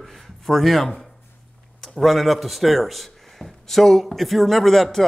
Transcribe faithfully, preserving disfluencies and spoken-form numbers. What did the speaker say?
for him running up the stairs. So if you remember that uh,